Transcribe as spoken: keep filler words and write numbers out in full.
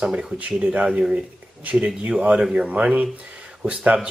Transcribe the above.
Somebody who cheated out your, cheated you out of your money, who stopped.